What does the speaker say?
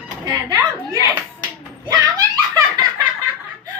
হ্যাঁ, দাও। ইয়েস।